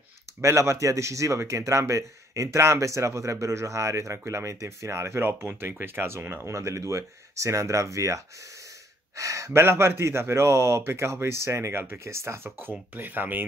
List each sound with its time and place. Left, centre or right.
0.4 s speech: right
5.2 s speech: right
6.4 s speech: right
9.5 s speech: right
12.4 s speech: right